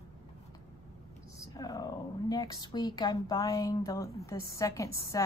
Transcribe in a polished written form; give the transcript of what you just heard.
So next week I'm buying the second set.